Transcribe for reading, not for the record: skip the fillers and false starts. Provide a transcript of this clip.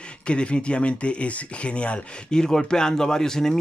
que definitivamente es genial. Ir golpeando a varios enemigos.